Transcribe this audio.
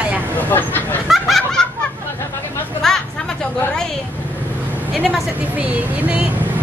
Ya. Pak, sama Jonggorai. Ini masuk TV. Ini.